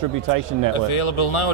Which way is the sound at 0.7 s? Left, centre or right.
Left.